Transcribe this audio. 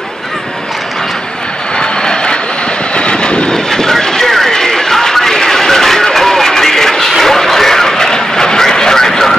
There's Jerry Conley in the beautiful DH-110. Great stripes on.